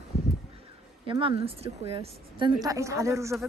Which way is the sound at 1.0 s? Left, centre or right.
Centre.